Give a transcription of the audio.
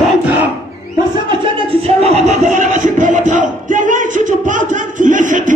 Bow down. Vha songo tshone. Vha ṱoḓa vhone vha tshi bow down. They want you to bow down to Listen to